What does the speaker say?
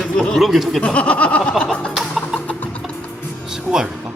그럼 괜찮겠다. 씻고 가야겠다.